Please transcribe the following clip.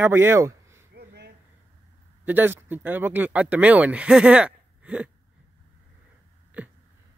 How about you? Good, man. You're just looking at the moon.